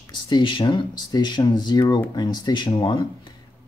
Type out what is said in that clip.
Station, station 0 and station 1.